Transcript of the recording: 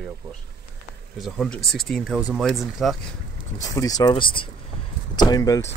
But there's 116,000 miles in the clock. It's fully serviced. The time belt.